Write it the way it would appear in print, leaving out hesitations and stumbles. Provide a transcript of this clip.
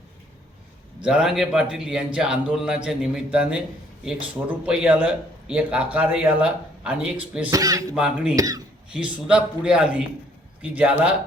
जरांगे पाटील यांच्या आंदोलनाच्या निमित्ताने एक स्वरूपही आलं, एक आकारही आला आणि एक स्पेसिफिक मागणी ही सुद्धा पुढे आली की ज्याला.